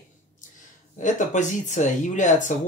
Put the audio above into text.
Эта позиция является в